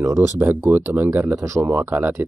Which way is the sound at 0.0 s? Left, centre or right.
Right.